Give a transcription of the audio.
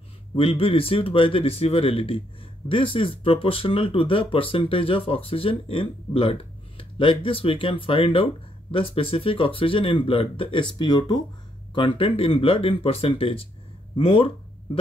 will be received by the receiver LED. This is proportional to the percentage of oxygen in blood. Like this, we can find out the specific oxygen in blood, the SpO2 content in blood in percentage. More the